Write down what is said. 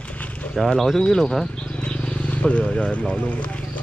Trời ơi, lội xuống dưới luôn hả? Ôi trời, em lội luôn.